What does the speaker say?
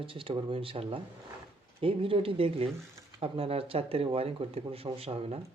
চেষ্টা করবো ইনশাল্লাহ। এই ভিডিওটি দেখলে আপনার আর চার তারে ওয়ারিং করতে কোনো সমস্যা হবে না।